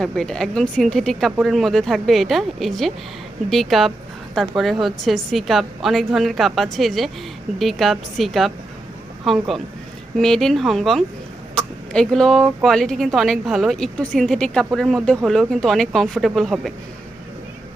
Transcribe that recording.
থাকবে এটা একদম সিনথেটিক কাপড়ের মধ্যে থাকবে এটা। এই যে ডি কাপ, তারপরে হচ্ছে সি কাপ, অনেক ধরনের কাপ আছে। এই যে D cup, C cup, Hong Kong, made in Hong Kong. এগুলো কোয়ালিটি কিন্তু অনেক ভালো, একটু সিনথেটিক কাপড়ের মধ্যে হলেও কিন্তু অনেক কমফোর্টেবল হবে।